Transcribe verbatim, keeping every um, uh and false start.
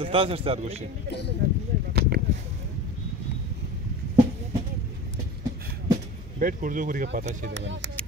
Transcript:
तासर साथ गोशी। बेट कुर्दू कुरी का पता चले।